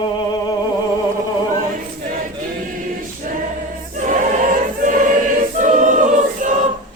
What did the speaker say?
Найсвятіше серце Ісуса.